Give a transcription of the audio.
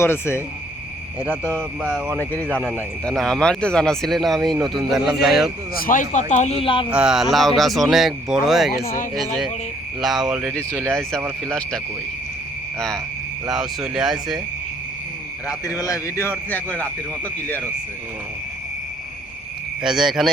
করেছে এটা তো অনেকেরই জানা নাই, তা না আমার তো জানা ছিল না, আমি নতুন জানলাম। যাই হোক, ছয় পাতা হলে লাউ। লাউ গাছ অনেক বড় হয়ে গেছে। এই যে লাউ অলরেডি চলে আসছে। আমার ফ্ল্যাশটা কই? হ্যাঁ, লাউ চলে আসছে। রাতের বেলায় ভিডিও হচ্ছে, একবার রাতের মতো ক্লিয়ার হচ্ছে। এই যে এখানে।